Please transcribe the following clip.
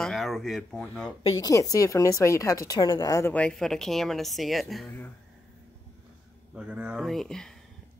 Arrowhead pointing up. But you can't see it from this way. You'd have to turn it the other way for the camera to see it. Right here. Like an arrow. Wait.